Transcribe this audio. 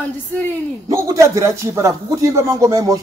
Handisirini. Ndikukutadzira chii panapa? Kukuti imba mangoma emhosva.